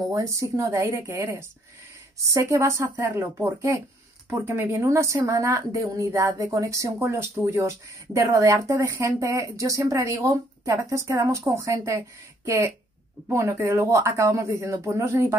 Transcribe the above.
Buen signo de aire que eres. Sé que vas a hacerlo. ¿Por qué? Porque me viene una semana de unidad, de conexión con los tuyos, de rodearte de gente. Yo siempre digo que a veces quedamos con gente que, bueno, que luego acabamos diciendo, pues no sé ni para